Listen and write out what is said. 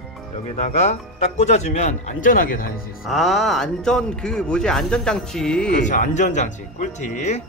여기다가 딱 꽂아주면 안전하게 다닐 수 있어요. 아, 안전 그 뭐지, 안전장치. 그렇죠, 안전장치 꿀팁.